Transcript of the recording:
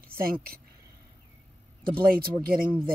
think the blades were getting